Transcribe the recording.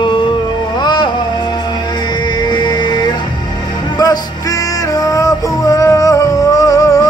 Worldwide, busted up the world.